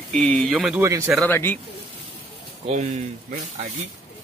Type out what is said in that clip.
Y yo me tuve que encerrar aquí con, mira, aquí.